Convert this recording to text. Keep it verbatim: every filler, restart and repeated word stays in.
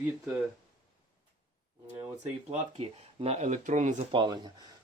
Від е, оцеї платки на електронне запалення.